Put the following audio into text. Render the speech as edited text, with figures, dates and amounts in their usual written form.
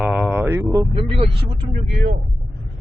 이거 연비가 25.6이에요.